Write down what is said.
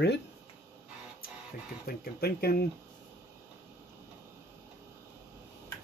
Thinking, thinking, thinking.